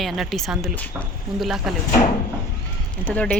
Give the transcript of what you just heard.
అన్నట్టు ఈ సందులు ముందులాగా లేవు. ఎంత దొడ్డ.